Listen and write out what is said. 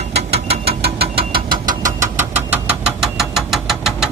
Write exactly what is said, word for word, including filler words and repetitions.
(no speech)